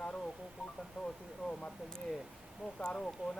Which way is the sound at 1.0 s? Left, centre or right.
Centre.